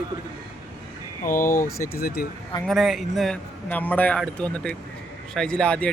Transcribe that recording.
ഓ, set set. അങ്ങനെ ഇന്ന് നമ്മുടെ അടുത്ത് വന്നിട്ട് ഷൈജിൽ ആദ്യമായിട്ട്.